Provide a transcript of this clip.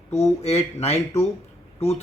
2892 2.